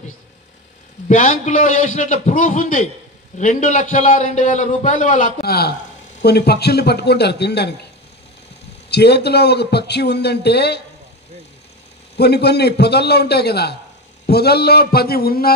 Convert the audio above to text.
బ్యాంకులో వేసినట్లు ప్రూఫ్ ఉంది. 2,02,000 రూపాయలు వాళ్ళ కొన్ని పక్షుల్ని పట్టుకుంటారు తినడానికి. చేతిలో ఒక పక్షి ఉందంటే కొన్ని కొన్ని పొదల్లో ఉంటాయి కదా, పొదల్లో 10 ఉన్నా.